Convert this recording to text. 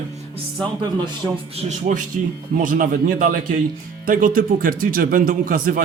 Z całą pewnością w przyszłości, może nawet niedalekiej, tego typu kartridże będą ukazywać.